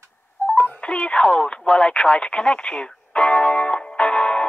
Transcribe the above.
Please hold while I try to connect you.